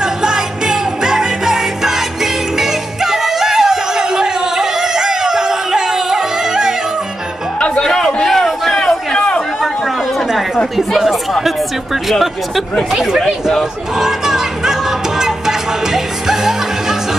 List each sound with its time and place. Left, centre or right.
0.0 s music: centre
7.8 s a sound: centre
8.3 s a sound: centre
10.8 s chatter: centre
12.1 s speech: centre
12.9 s speech: centre
13.6 s music: centre